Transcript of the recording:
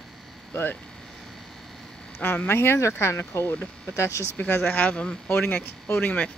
But my hands are kind of cold, but that's just because I have them holding my.